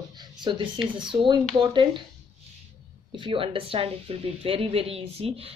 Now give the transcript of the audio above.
So this is so important. If you understand, it will be very, very easy.